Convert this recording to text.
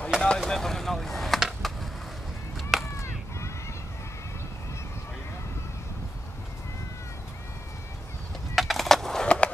You nollie lip, I'm gonna nollie. Are you gonna go?